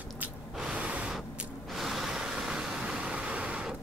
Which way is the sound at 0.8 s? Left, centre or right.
Centre.